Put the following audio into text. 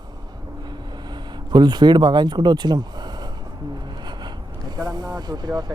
Full speed బగాయించుకుంటూ వచ్చినాం. ఎక్కడన్నా 2-3 hours.